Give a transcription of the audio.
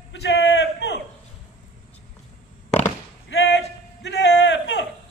पीछे मुड़।